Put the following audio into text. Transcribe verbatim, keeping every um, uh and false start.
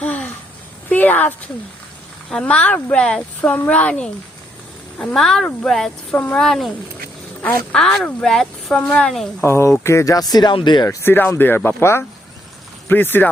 Repeat after me. I'm out of breath from running. I'm out of breath from running. I'm out of breath from running. Okay, just sit down there. Sit down there, Papa. Please sit down.